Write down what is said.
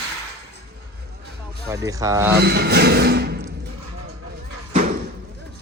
สวัสดีครับ